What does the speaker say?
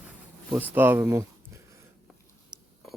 Поставимо.